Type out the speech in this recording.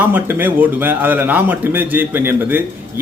நான் மட்டுமே ஓடுவேன், அதில் நான் மட்டுமே ஜெயிப்பேன் என்பது.